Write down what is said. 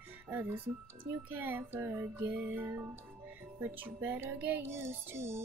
Others you can't forgive, but you better get used to.